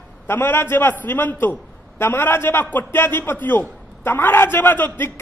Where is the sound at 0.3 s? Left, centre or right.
Left.